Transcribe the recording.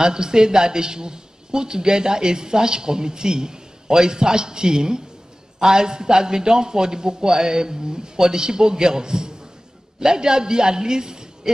And to say that they should put together a search committee or a search team, as it has been done for the Chibok girls. Let there be at least a